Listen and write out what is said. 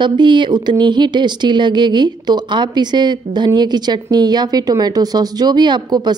तब भी ये उतनी ही टेस्टी लगेगी। तो आप इसे धनिया की चटनी या फिर टोमेटो सॉस जो भी आपको पसंद।